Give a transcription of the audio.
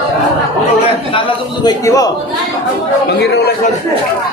Tala zum zum ei ti bo. Mangir ro le.